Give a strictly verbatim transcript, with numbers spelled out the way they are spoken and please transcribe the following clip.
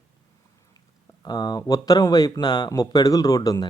ఉత్తరం వైపున ముప్పై అడుగుల రోడ్డు ఉందండి.